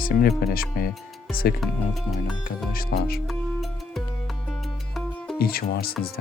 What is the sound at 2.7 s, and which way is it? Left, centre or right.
Speech, left.